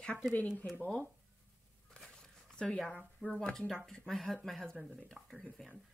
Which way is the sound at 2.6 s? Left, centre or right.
Centre.